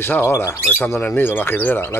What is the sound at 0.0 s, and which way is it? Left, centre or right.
Speech, left.